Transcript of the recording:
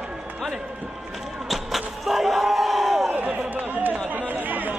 Ale.